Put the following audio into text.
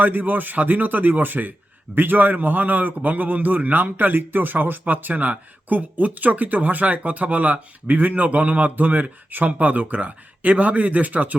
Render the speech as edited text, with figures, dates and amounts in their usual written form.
দিবস, স্বাধীনতা দিবসে বিজয়ের মহানায়ক বঙ্গবন্ধুর নামটা লিখতেও সাহস পাচ্ছে না খুব উচ্চকিত ভাষায় কথা বলা বিভিন্ন গণমাধ্যমের সম্পাদকরা। এভাবেই দেশটা।